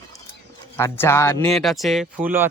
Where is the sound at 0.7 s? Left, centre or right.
Centre.